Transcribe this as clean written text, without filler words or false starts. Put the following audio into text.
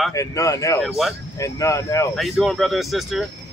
And none else. And what? And none else. How you doing, brother and sister?